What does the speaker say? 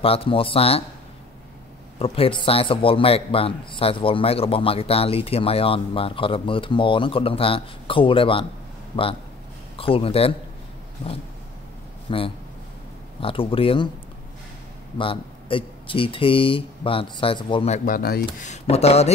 ប្រើថ្មសាកប្រភេទ40 V Max បាទ40 V Max របស់ Makita Lithium Ion បាទគាត់តែមើលថ្មហ្នឹងគាត់ដឹងថា cool ដែរបាទបាទ cool មែនតើបាទណែបាទរូបរាងបាទ HGT បាទ40 V Max បាទហើយ motor នេះ។